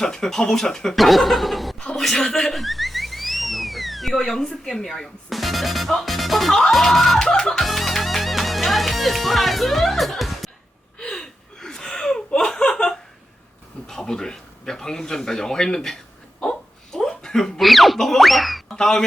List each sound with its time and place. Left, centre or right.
0.0 s speech: centre
0.9 s a sound: centre
4.2 s speech: centre
7.2 s speech: centre
7.6 s music: centre
10.9 s gasp: centre
13.8 s speech: centre
16.4 s laughter: centre
17.6 s speech: centre
18.7 s speech: centre